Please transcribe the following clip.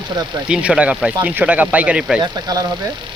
300 টাকা প্রাইস, 300 টাকা পাইকারি প্রাইস। একটা কালার হবে।